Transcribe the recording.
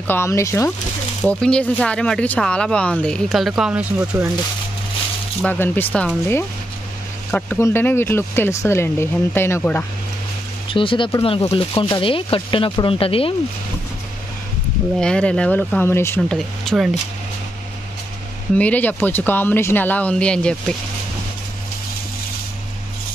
Combination open చేసిన శారీ మటుకు చాలా బాగుంది. ఈ కలర్ కాంబినేషన్ కూడా చూడండి, బాగా కనిపిస్తూ ఉంది. కట్టుకుంటేనే వీటి లుక్ తెలుస్తుందిలేండి ఎంతైనా కూడా. చూసేటప్పుడు మనకు ఒక లుక్ ఉంటుంది, కట్టినప్పుడు ఉంటుంది వేరే లెవెల్ కాంబినేషన్ ఉంటుంది. చూడండి, మీరే చెప్పొచ్చు కాంబినేషన్ ఎలా ఉంది అని చెప్పి.